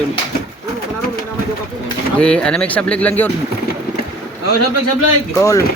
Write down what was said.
Di anamig sablig lang yun. Oh, sablag, sablag. Call.